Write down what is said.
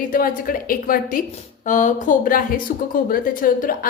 इथं माझ्याकडे एक वाटी खोबरं आहे, सुकं खोबरं. त्याच्यानंतर.